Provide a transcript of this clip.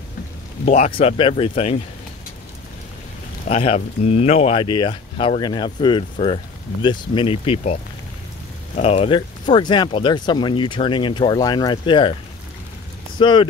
Blocks up everything. I have no idea how we're going to have food for this many people. Oh, there, for example, there's someone U-turning into our line right there. So